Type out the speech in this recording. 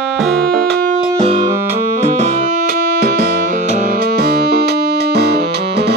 (no speech)